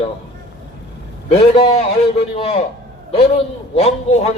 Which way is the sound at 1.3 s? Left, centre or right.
Left.